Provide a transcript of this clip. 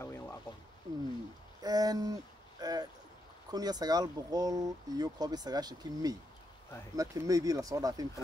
Weeyaan waa aqoon. 1991-kii May, markii Maydii lasoo dhaafay.